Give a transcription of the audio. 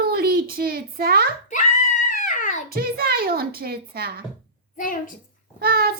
Króliczyca? Tak! Czy zajączyca? Zajączyca. Bardzo.